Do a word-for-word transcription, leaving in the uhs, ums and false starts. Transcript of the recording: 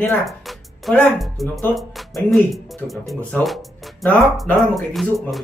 Nên là khoai lang thuộc nhóm tốt, bánh mì thuộc nhóm tinh bột xấu. Đó, đó là một cái ví dụ mà mình.